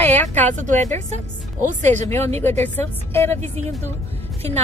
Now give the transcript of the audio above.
É a casa do Éder Santos. Ou seja, meu amigo Éder Santos era vizinho do final.